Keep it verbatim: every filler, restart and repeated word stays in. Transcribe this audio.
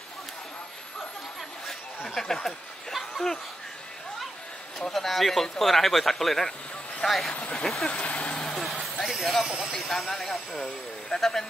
โฆษณา นี่โฆษณาให้บริษัทเขาเลยนะ ใช่ครับ ไอ้ที่เหลือก็ปกติตามนั้นเลยครับ เออ แต่ถ้าเป็น